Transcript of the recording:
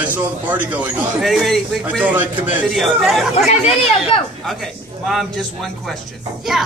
I saw the party going on. Ready, ready, wait, I thought I'd come in. Video. Okay, video, go. Okay, Mom, just one question. Yeah.